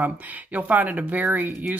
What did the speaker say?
You'll find it a very